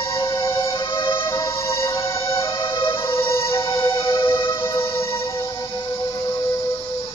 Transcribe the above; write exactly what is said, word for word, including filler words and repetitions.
(no speech)